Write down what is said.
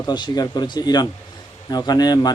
স্বীকার করেছে ইরান। ওখানে।